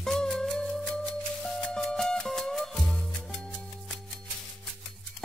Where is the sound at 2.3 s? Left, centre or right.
Centre.